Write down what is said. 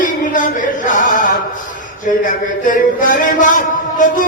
নামে শান, সেই নামেতে উতারিবা।